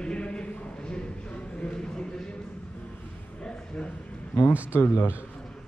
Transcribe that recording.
Monsterlar.